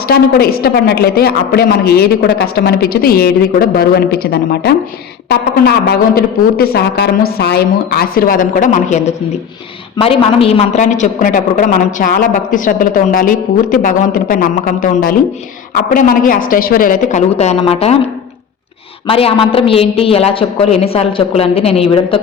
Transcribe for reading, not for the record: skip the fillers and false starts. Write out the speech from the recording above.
కష్టాన్ని కూడా ఇష్టపడినట్లయితే అప్పుడే మనకి ఏది కూడా కష్టం అనిపించదు, ఏది కూడా బరువు అనిపించదు అనమాట. తప్పకుండా ఆ భగవంతుడి పూర్తి సహకారము, సాయము, ఆశీర్వాదం కూడా మనకి అందుతుంది. మరి మనం ఈ మంత్రాన్ని చెప్పుకునేటప్పుడు కూడా మనం చాలా భక్తి శ్రద్ధలతో ఉండాలి, పూర్తి భగవంతునిపై నమ్మకంతో ఉండాలి. అప్పుడే మనకి అష్టైశ్వర్యాలు అయితే కలుగుతాయన్నమాట. మరి ఆ మంత్రం ఏంటి, ఎలా చెప్పుకోవాలి, ఎన్నిసార్లు చెప్పుకోవాలి అనేది నేను ఈ వీడియోతో.